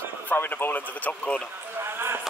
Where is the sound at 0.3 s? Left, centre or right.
Left.